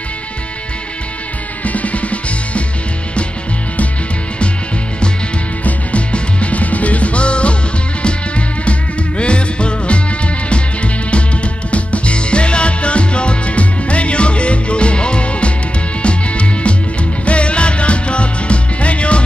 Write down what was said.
Miss Pearl, Miss Pearl, daylight done caught you, hang your head, go home. Daylight done caught you, hang your